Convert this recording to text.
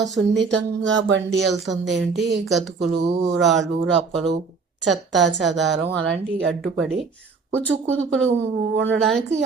సున్నితంగా బండి వెళ్తుంది ఏంటి, గతుకులు, రాళ్ళు, రప్పలు, చెత్త చెదారం అలాంటివి అడ్డుపడి కొంచెం కుదుపులు ఉండడానికి.